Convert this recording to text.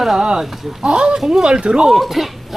총무 말을 들어.